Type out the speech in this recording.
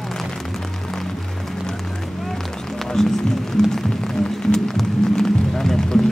Coś to może z nimi. Namiot powinien.